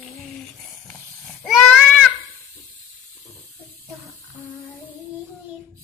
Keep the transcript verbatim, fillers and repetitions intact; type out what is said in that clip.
Lah.